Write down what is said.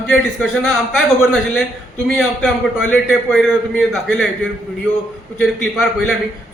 आमचे डिस्कशनाक आमकांय खबर नाशिल्लें. तुमी आमकां टॉयलेट ते पयर तुमी दाखयले हेचेर व्हिडियोचेर क्लिपार पळयले आमी.